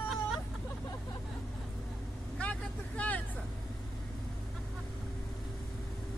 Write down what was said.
Как отдыхается?